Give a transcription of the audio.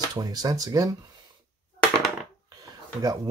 20 cents again. We got